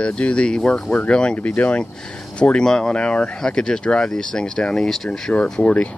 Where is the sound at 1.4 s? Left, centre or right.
Left; by 5.7 s centre.